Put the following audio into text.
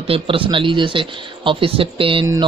हैं पर्सनली, जैसे ऑफिस से पेन।